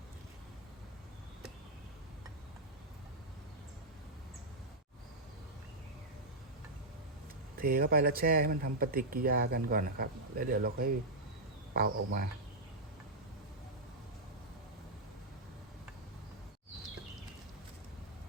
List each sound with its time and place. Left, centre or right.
7.6 s speech: right